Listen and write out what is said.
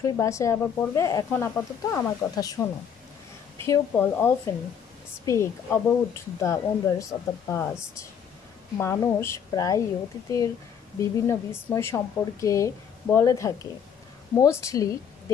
বাসায় আবার পড়বে, এখন আপাতত আমার কথা শোনো। People often speak about the wonders of the past. মানুষ প্রায়ই অতীতের বিভিন্ন বিস্ময় সম্পর্কে বলে থাকে। মোস্টলি।